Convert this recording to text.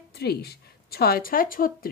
30, 6 6 36।